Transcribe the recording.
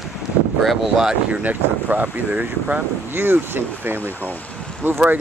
Gravel lot here next to the property. There's your property. Huge single family home. Move right.